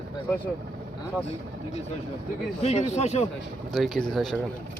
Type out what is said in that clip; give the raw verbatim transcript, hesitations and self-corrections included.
ছয়শো। দুই কেজি ছয়শো। দুই কেজি ছয়শো গ্রাম।